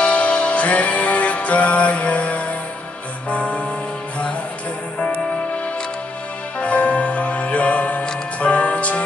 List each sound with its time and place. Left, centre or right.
0.0 s music: left
6.6 s music: left